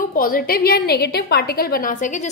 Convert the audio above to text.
Positive या negative particle बना सके।